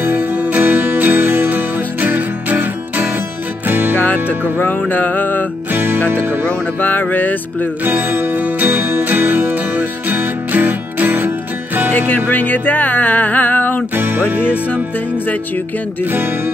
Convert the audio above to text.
Got the corona, got the coronavirus blues. It can bring you down, but here's some things that you can do.